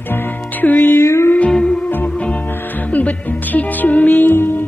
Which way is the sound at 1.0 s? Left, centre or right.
Left.